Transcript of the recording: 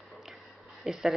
इस तरह।